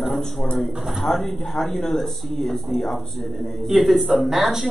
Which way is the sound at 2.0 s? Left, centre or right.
Centre.